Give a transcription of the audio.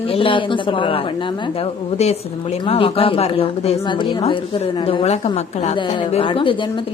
எல்லாருக்கும் சொல்றாங்க. பண்ணாம இந்த உபதேசத்து மூலியமா, மகாபாரத உபதேசம் மூலியமா இந்த உலக மக்கள் அத்தனை பேருக்கும் அடுத்த ஜென்மத்தில்.